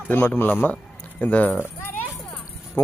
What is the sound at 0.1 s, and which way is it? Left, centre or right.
A man's voice, left.